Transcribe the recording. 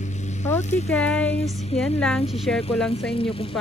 Okay guys, yan lang. Share ko lang sa inyo kung